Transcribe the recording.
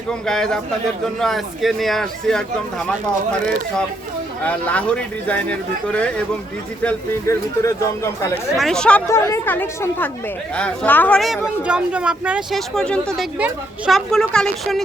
Guys, আপনাদের জন্য আজকে নিয়ে আসছি একদম ধামাকা অফারে সব লাহোরি ডিজাইনের ভিতরে এবং ডিজিটাল প্রিন্টের ভিতরে জমজম কালেকশন। মানে সব ধরনের কালেকশন থাকবে। হ্যাঁ, সব লাহোরে এবং জমজম। আপনারা শেষ পর্যন্ত দেখবেন, সবগুলো কালেকশনই।